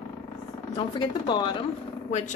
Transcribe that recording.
Don't forget the bottom, which